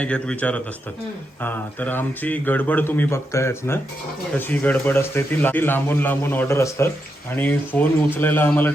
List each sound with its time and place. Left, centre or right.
0.0 s a man's voice: centre